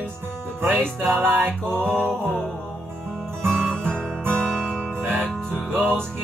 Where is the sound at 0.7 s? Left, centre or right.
Right.